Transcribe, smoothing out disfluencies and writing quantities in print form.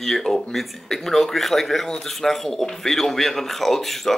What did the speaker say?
Hier op Mitty. Ik moet ook weer gelijk weg, want het is vandaag gewoon op wederom weer een chaotische dag.